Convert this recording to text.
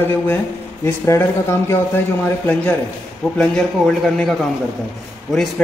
लगे हुए हैं। इस स्प्रेडर का काम क्या होता है, जो हमारे प्लंजर है वो प्लंजर को होल्ड करने का काम करता है और इस।